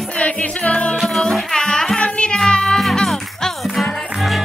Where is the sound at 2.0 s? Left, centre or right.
Left.